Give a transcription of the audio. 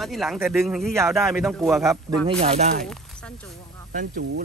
ที่หลังแต่ดึงให้ยาวได้ไม่ต้องกลัวครับ ดึงให้ยาวได้ สั้นจูของเขา สั้นจู